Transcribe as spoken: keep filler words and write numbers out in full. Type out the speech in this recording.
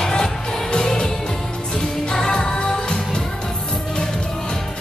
헷갈리게 만들어.